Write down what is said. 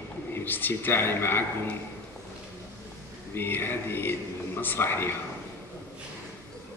بالاستمتاع معكم بهذه المسرحية.